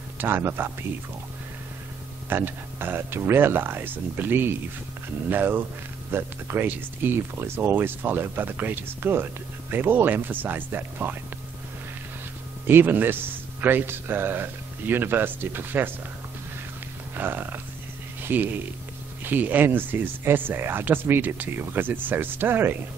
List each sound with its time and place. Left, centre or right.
0.2 s a man's voice: right
2.2 s a man's voice: right
12.6 s a man's voice: right
17.1 s speech: right